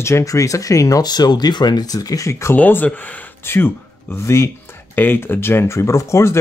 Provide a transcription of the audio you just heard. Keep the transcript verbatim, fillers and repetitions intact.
Gen three is actually not so different. It's actually closer to the eight Gen three, but of course there